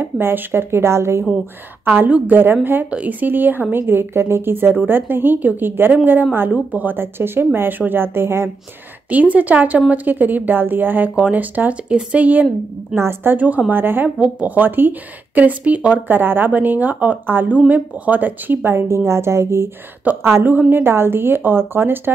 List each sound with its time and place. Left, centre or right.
0.0 s a woman's voice: right
1.9 s a woman's voice: right
2.3 s a woman's voice: right
6.5 s a woman's voice: right
7.0 s a woman's voice: right
9.1 s a woman's voice: right
11.1 s a woman's voice: right
12.9 s speech: right
13.4 s a woman's voice: right
16.1 s a woman's voice: right
19.0 s speech: right
20.1 s a woman's voice: right